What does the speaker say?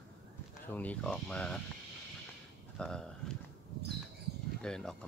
ช่วงนี้ก็ออกมา เดินออกกำ